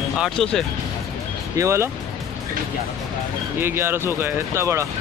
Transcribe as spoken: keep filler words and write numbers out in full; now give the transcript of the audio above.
आठ सौ से। ये वाला ये ग्यारह सौ का है, इतना बड़ा।